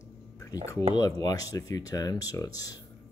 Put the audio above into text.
Pretty cool. I've washed it a few times, so it's